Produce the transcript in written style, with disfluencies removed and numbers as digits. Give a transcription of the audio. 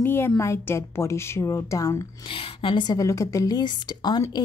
Near my dead body, she wrote down. Now let's have a look at the list on.